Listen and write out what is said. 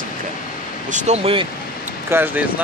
Вот что мы, каждый из нас,